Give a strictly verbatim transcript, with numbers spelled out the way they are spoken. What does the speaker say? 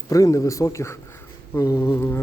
При невисоких м,